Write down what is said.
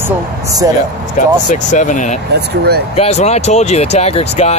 Setup. Yep, it's got the 6.7 in it. That's correct. Guys, when I told you the Taggert's guy